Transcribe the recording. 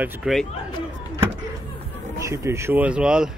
It's great. Cheap to insure as well.